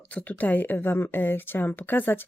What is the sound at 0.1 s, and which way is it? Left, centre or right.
Speech, left.